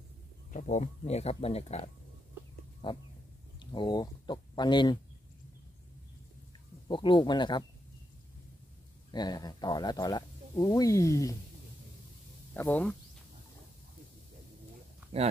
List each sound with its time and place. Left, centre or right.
0.5 s speech: left
2.8 s a sound: centre
3.5 s speech: centre
6.9 s speech: centre
9.1 s speech: centre
12.5 s speech: centre
15.1 s speech: right